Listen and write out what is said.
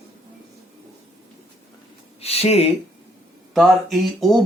সে তার এই ও।